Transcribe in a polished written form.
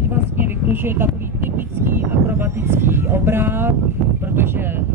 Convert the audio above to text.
Vlastně vykružuje takový typický akrobatický obrat, protože